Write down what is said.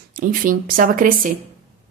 Enfim, precisava crescer.